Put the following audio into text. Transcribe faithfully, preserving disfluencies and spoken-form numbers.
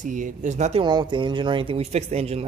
See it. There's nothing wrong with the engine or anything. We fixed the engine.